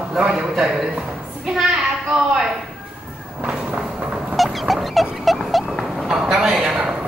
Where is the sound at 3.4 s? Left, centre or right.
Right.